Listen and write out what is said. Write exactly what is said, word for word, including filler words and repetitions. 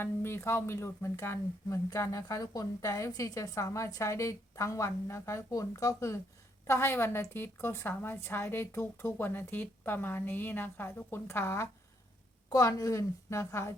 มีเข้ามีหลุดเหมือนกันเหมือนกันนะคะ ทุกคนแต่ FC จะสามารถใช้ได้ทั้งวันนะคะทุกคนก็คือถ้าให้วันอาทิตย์ก็สามารถใช้ได้ทุกทุกวันอาทิตย์ประมาณนี้นะคะ ทุกคนขา ก่อนอื่นนะคะ